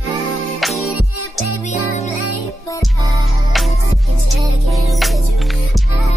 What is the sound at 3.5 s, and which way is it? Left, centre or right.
Music, centre.